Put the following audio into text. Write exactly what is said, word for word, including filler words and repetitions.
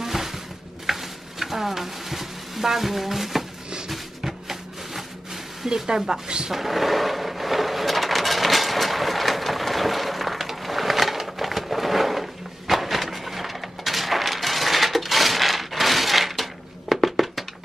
Uh, bagong litter box. So,